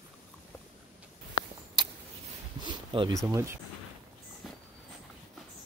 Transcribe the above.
I love you so much.